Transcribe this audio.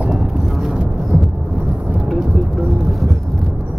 Đó. Nước nước.